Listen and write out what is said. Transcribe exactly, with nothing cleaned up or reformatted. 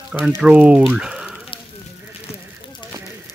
Control.